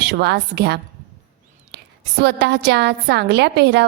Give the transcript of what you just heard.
श्वास घ्या. स्वतःच्या चांगल्या पेहराव.